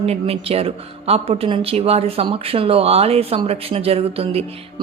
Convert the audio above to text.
నిర్మించారు. అప్పటి నుంచి వారి సమక్షంలో ఆలయ సంరక్షణ జరుగుతుంది.